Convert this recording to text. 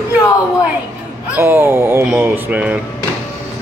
No way! Oh, almost, man.